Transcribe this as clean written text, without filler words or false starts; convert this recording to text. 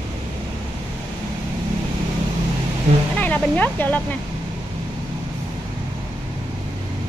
Cái này là bình nhớt trợ lực nè.